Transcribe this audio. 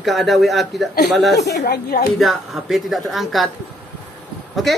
Jika ada WA tidak dibalas, Lagi-lagi. Tidak, HP tidak terangkat. Oke?